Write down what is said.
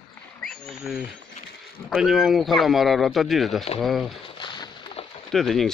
ད་ཉི་མ་ངོ་ཁ་ལག་མ་རག་ར་ད་འདི་རེད་ད། ལྟོས་དེ་སྙིང་